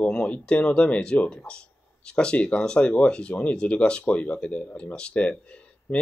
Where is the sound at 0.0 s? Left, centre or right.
Centre.